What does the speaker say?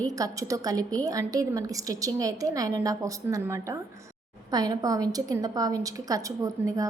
ఖర్చుతో కలిపి. అంటే ఇది మనకి స్టిచ్చింగ్ అయితే 9.5 వస్తుందన్నమాట. పైన పావించు కింద పావించుకి ఖర్చు పోతుంది.